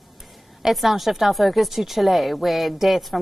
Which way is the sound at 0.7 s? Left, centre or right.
Centre.